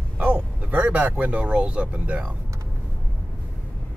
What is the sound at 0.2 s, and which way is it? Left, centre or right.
Speech, centre.